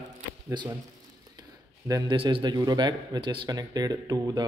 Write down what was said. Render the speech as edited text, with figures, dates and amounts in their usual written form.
This one. Then this is the Eurobag, which is connected to the